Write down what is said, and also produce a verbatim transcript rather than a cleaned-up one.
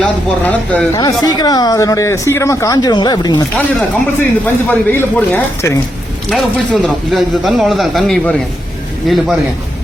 Cloth போடுறதுனால த- ஆனால் சீக்கிரம் அதனுடைய சீக்கிரமாக காஞ்சிருங்களா எப்படிங்க? காஞ்சிடும் கம்பல்சரி. இந்த பஞ்சு பாருங்க, வெயில போடுங்க. சரிங்க. மேலே புளிச்சு வந்துடும். இது இந்த தண்ணி அவ்வளோதான். தண்ணி பாருங்க, வெயில பாருங்க.